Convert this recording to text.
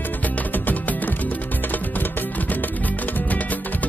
(no speech)